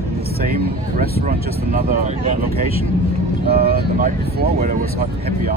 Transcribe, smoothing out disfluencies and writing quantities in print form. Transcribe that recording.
In the same restaurant, just another location, the night before, where there was happy hour.